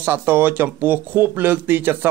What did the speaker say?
សាទរចំពោះខួបលើកទី